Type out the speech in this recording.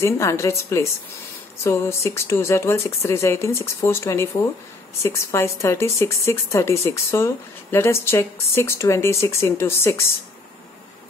In hundreds place. So 6 2s are 12, 6 3 is 18, 6 4 is 24, 6 5 is 30, 6 6 36. So let us check 626 into 6.